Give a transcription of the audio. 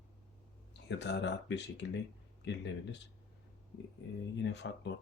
Yatağa rahat bir şekilde girilebilir. Yine farklı.